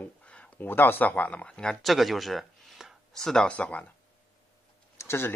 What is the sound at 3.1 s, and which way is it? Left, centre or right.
Speech, centre.